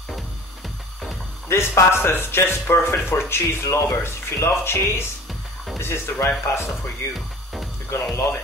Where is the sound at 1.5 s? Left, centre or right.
Left.